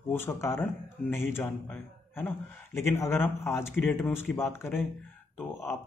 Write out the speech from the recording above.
वो उसका कारण नहीं जान पाए, है ना। लेकिन अगर हम आज की डेट में उसकी बात करें तो आप।